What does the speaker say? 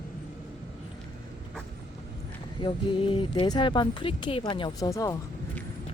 여기 4살 반 pre-K 반이 없어서.